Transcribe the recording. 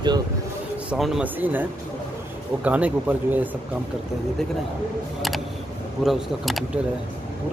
जो sound machine है वो गाने के ऊपर जो है सब काम करते हैं। ये देख रहे हैं पूरा उसका कंप्यूटर है पूरा।